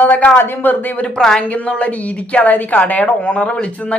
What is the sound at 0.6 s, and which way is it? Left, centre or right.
Speech, left.